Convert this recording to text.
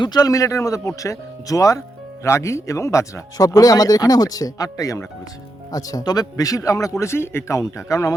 Neutral মিলেটের মধ্যে পড়ছে জোয়ার, রাগি এবং বাজরা। সবগুলোই আমাদের এখানে হচ্ছে। আটটাই আমরা করেছি। আচ্ছা। তবে বেশি আমরা করেছি এই কাউন্টটা, কারণ।